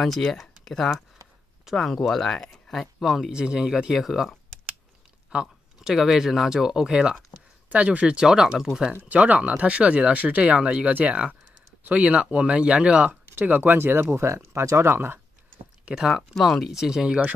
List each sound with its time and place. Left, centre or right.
0.0 s speech: centre
3.3 s speech: centre
3.9 s speech: centre
5.3 s speech: right
5.8 s speech: centre
7.7 s speech: right
9.1 s speech: right
10.9 s speech: right
13.3 s speech: right
13.7 s speech: right
16.1 s speech: centre